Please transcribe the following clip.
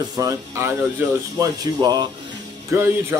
Front, I know just what you are. Girl, you try.